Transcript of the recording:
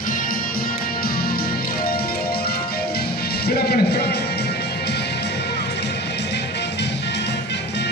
Speed up, speed up.